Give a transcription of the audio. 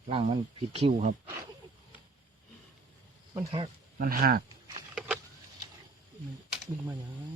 ร่างมันผิดคิวครับ มันหัก มันหัก บินมาอย่าง